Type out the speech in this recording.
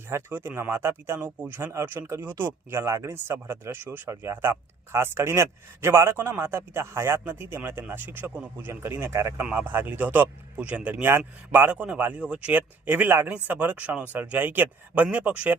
વિદ્યાર્થીઓએ તેમના માતા પિતાનું પૂજન અર્ચન કર્યું હતું, જ્યાં લાગણીસભર દ્રશ્યો સર્જાયા હતા. ખાસ કરીને જે બાળકોના માતા પિતા હયાત નથી, તેમણે તેમના શિક્ષકોનું પૂજન કરીને કાર્યક્રમમાં ભાગ લીધો હતો. પૂજન દરમિયાન બાળકો અને વાલીઓ વચ્ચે એવી લાગણીસભર ક્ષણો સર્જાઈ કે બંને પક્ષે.